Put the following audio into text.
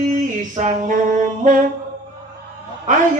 Bisa ngomong. Ayo.